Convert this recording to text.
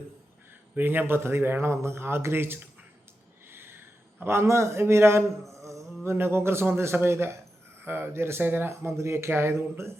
വിഴിഞ്ഞം പദ്ധതി വേണമെന്ന് ആഗ്രഹിച്ചത്. അപ്പോൾ അന്ന് എം വി രാഘവൻ പിന്നെ കോൺഗ്രസ് മന്ത്രിസഭയിലെ ജലസേചന മന്ത്രിയൊക്കെ ആയതുകൊണ്ട്.